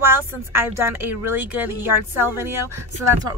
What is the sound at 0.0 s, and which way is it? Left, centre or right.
Speech, centre.